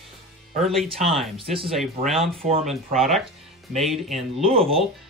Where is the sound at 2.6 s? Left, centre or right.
Centre.